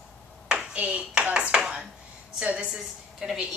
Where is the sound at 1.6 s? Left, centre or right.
Centre.